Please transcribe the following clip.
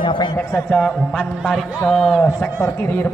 Pendek saja, umpan tarik ke sektor kiri.